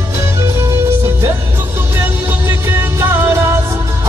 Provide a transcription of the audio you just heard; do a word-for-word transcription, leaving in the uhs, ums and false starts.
Sufriendo, sufriendo te quedarás.